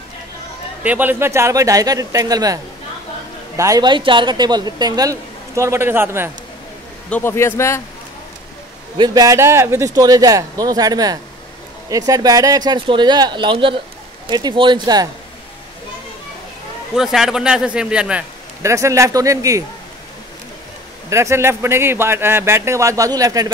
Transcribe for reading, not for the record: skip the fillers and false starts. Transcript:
Table इसमें 4 by 2.5 का rectangle में, 2.5 बाई 4 का table rectangle stone butter के साथ में, दो पफी इसमें, विद बेड है, विद स्टोरेज है, दोनों साइड में है। एक साइड बेड है, एक साइड स्टोरेज है। लाउंजर 84 इंच का है। पूरा सेट बनना है ऐसे सेम डिजाइन में। डायरेक्शन लेफ्ट होनी है इनकी, डायरेक्शन लेफ्ट बनेगी, बैठने के बाद बाजू लेफ्ट हैंड।